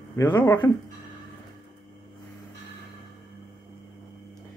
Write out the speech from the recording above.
Wheels are working.